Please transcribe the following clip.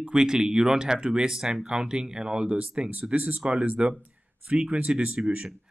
Quickly. You don't have to waste time counting and all those things. So this is called as the frequency distribution.